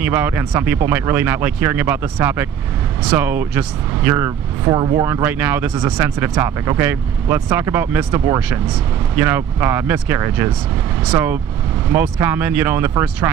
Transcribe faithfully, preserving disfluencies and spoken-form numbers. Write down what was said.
About, and some people might really not like hearing about this topic. So just you're forewarned right now, this is a sensitive topic, okay? Let's talk about missed abortions, you know, uh, miscarriages. So most common, you know, in the first trimester.